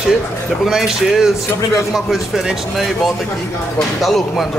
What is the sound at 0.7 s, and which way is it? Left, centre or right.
Speech, centre.